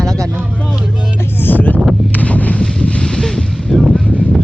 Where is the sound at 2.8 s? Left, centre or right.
Left.